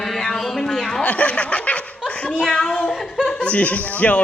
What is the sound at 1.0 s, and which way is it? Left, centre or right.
Speech, left.